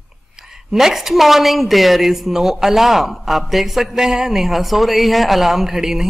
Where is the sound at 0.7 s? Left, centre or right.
Centre.